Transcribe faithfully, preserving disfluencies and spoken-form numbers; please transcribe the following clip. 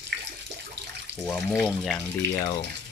หัวโม่งอย่างเดียว